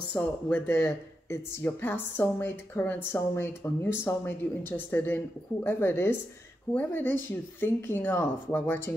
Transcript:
So whether it's your past soulmate, current soulmate, or new soulmate you're interested in, whoever it is you're thinking of while watching.